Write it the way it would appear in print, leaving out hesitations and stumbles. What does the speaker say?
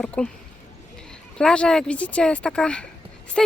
Plaża, jak widzicie, jest taka z tej